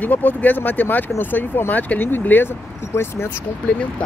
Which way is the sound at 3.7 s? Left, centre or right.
Centre.